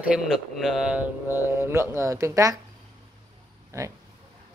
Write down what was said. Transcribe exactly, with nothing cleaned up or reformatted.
Thêm được lượng tương tác. Đấy.